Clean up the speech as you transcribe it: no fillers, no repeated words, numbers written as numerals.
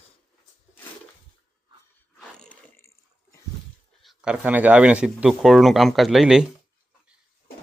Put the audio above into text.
કારખાનેથી આવીને સીધું ખોળનું કામકાજ લઈ લઈ.